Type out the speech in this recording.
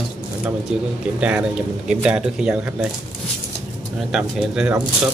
Ở trong mình chưa có kiểm tra đây, giờ mình kiểm tra trước khi giao khách đây. Ở trong thì sẽ đóng xốp.